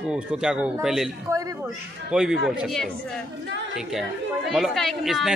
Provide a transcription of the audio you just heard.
उसको क्या कहोगे? पहले कोई भी बोल सकते हो, ठीक है। मतलब इसने।